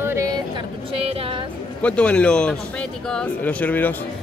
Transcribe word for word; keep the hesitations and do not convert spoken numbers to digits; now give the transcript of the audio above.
Cartucheras. ¿Cuánto valen los, cosméticos. Los yerberos?